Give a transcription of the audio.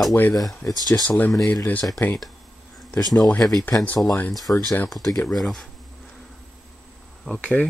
That way it's just eliminated as I paint. There's no heavy pencil lines, for example, to get rid of. Okay.